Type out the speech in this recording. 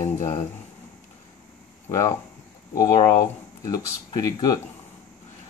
And well, overall it looks pretty good.